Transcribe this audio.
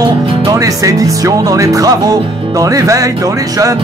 Dans les séditions, dans les travaux, dans les veilles, dans les jeûnes.